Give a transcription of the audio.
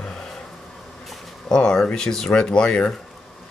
R, which is red wire.